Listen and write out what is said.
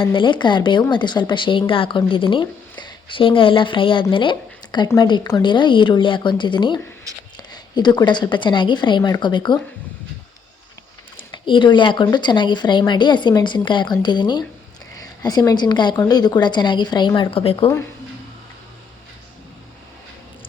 ಆದಮೇಲೆ ಕರಿಬೇವು ಮತ್ತು ಸ್ವಲ್ಪ ಶೇಂಗಾ ಹಾಕ್ಕೊಂಡಿದ್ದೀನಿ. ಶೇಂಗಾ ಎಲ್ಲ ಫ್ರೈ ಆದಮೇಲೆ ಕಟ್ ಮಾಡಿ ಇಟ್ಕೊಂಡಿರೋ ಈರುಳ್ಳಿ ಹಾಕ್ಕೊತಿದ್ದೀನಿ. ಇದು ಕೂಡ ಸ್ವಲ್ಪ ಚೆನ್ನಾಗಿ ಫ್ರೈ ಮಾಡ್ಕೋಬೇಕು. ಈರುಳ್ಳಿ ಹಾಕ್ಕೊಂಡು ಚೆನ್ನಾಗಿ ಫ್ರೈ ಮಾಡಿ ಹಸಿಮೆಣ್ಸಿನ್ಕಾಯಿ ಹಾಕ್ಕೊತಿದ್ದೀನಿ. ಹಸಿಮೆಣ್ಸಿನ್ಕಾಯಿ ಹಾಕ್ಕೊಂಡು ಇದು ಕೂಡ ಚೆನ್ನಾಗಿ ಫ್ರೈ ಮಾಡ್ಕೋಬೇಕು.